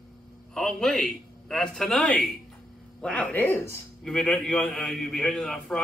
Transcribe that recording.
Oh, wait, that's tonight. Wow, it is. You'll be hearing it on Friday.